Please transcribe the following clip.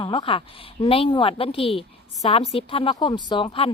เนาะค่ะ ในงวดวันที่ 30 ธันวาคม